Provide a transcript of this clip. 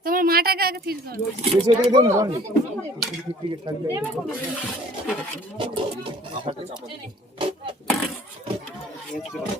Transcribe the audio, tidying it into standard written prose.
তোমার মাটাকে আগে ঠিক করো। বেশি ওদিকে দিও না, রনি। ঠিক।